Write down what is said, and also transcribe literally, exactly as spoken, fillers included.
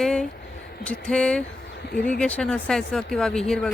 जिथे इरिगेशन असायचं किंवा विहीर वगैरे.